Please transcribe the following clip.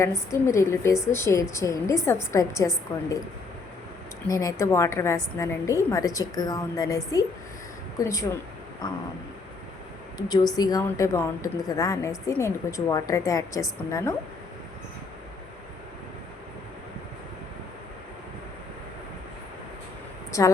ఫ్రెండ్స్కి, మీ రిలేటివ్స్కి షేర్ చేయండి, సబ్స్క్రైబ్ చేసుకోండి. నేనైతే వాటర్ వేస్తున్నానండి, మరి చిక్కగా ఉందనేసి కొంచెం జ్యూసీగా ఉంటే బాగుంటుంది కదా అనేసి నేను కొంచెం వాటర్ అయితే యాడ్ చేసుకున్నాను. చాలా.